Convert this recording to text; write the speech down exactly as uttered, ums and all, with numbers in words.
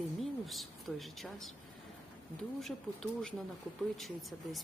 Мінус в той же час дуже потужно накопичується десь.